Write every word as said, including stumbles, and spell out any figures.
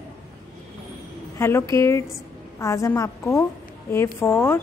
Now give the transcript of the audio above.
Hello kids, आज हम आपको ए फॉर।